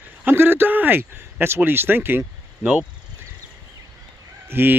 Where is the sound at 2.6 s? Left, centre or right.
Right.